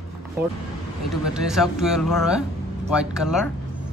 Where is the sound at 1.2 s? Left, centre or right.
Centre.